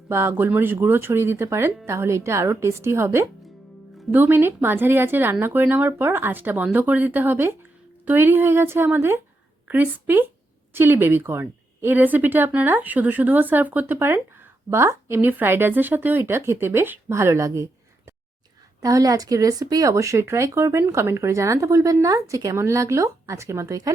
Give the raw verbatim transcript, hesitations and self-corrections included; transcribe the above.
বা গোলমরিচ গুঁড়ো ছড়িয়ে দিতে পারেন, তাহলে এটা আরও টেস্টি হবে। দু মিনিট মাঝারি আঁচে রান্না করে নেওয়ার পর আঁচটা বন্ধ করে দিতে হবে। তৈরি হয়ে গেছে আমাদের crispy chilli baby corn. এই রেসিপিটা আপনারা শুধু শুধুও সার্ভ করতে পারেন বা এমনি ফ্রাইড রাইসের সাথেও এটা খেতে বেশ ভালো লাগে। তাহলে আজকের রেসিপি অবশ্যই ট্রাই করবেন, কমেন্ট করে জানাতে ভুলবেন না যে কেমন লাগলো। আজকের মতো এখানে।